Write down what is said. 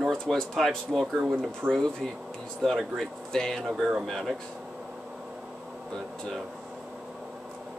Northwest Pipesmoker wouldn't approve. He's not a great fan of aromatics. But